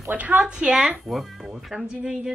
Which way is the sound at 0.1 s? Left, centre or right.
Right.